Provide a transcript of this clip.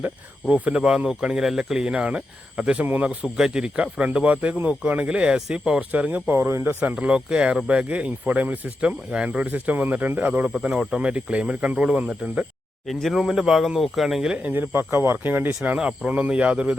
റൂഫിന്റെ ഭാഗം നോക്കുകയാണെങ്കിൽ എല്ലാം ക്ലീൻ ആണ്. അത്യാവശ്യം മൂന്നാൾക്ക് സുഖമായിട്ടിരിക്കുക. ഫ്രണ്ട് ഭാഗത്തേക്ക് നോക്കുകയാണെങ്കിൽ AC, power steering, power window, central lock, air bag, infotainment system, Android system വന്നിട്ടുണ്ട്. അതോടൊപ്പം തന്നെ automatic climate control വന്നിട്ടുണ്ട്. എഞ്ചിൻ റൂമിന്റെ ഭാഗം നോക്കുകയാണെങ്കിൽ എഞ്ചിൻ പക്ക വർക്കിംഗ് കണ്ടീഷനാണ്. അപ്രോണൊന്നും യാതൊരുവിധ